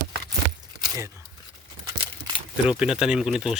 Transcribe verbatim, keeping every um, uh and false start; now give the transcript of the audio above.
Ayan. Pero pinatanim ko nito.